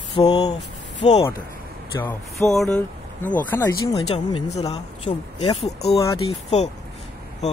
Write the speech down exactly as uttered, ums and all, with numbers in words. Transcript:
For Ford，叫 Ford，那我看到英文叫什么名字了？就 F O R D Ford。